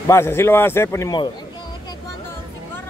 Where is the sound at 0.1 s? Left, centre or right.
Centre.